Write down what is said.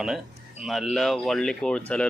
നല്ല വള്ളി ചില.